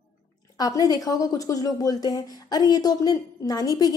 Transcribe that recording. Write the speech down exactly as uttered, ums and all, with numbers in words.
आपने देखा होगा कुछ कुछ लोग बोलते हैं, अरे ये तो अपने नानी पे।